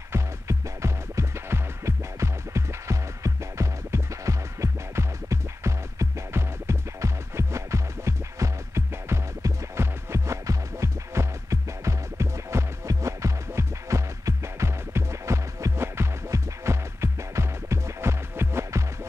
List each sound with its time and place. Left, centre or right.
0.1 s music: right